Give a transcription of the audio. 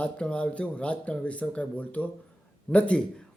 રાજકારણ આવ્યું, હું રાજકારણ વિશે કંઈ બોલતો નથી.